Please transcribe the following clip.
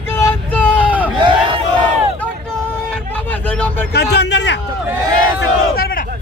Doctor Babasaheb Ambedkar. अंदर जा.